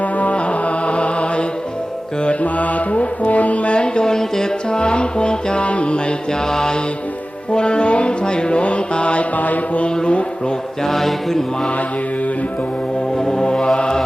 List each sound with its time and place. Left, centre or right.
0.0 s music: left
0.3 s music: left
2.4 s music: left
3.8 s music: left
4.8 s music: left
6.5 s music: left
7.5 s music: left
9.3 s mantra: left
9.8 s music: left
10.8 s mantra: centre
13.1 s music: left
13.7 s mantra: left